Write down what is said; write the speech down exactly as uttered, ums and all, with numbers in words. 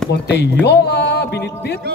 Monteola, binitbit.